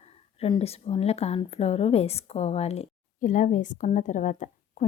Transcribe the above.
2 స్పూన్ల కార్న్ఫ్లోరు వేసుకోవాలి. ఇలా వేసుకున్న తర్వాత.